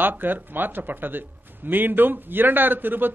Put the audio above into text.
Locker மாற்றப்பட்டது. மீண்டும் 2020.